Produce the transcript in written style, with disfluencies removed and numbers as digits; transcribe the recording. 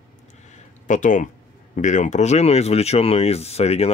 Потом берем пружину, извлеченную из оригинального.